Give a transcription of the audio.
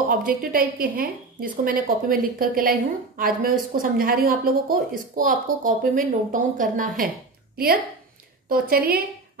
Objective type के हैं, जिसको मैंने कॉपी में लिख करके लाई हूँ। आज मैं इसको समझा रही हूँ आप लोगों को, इसको आपको कॉपी में नोट डाउन करना है। क्लियर? तो चलिए।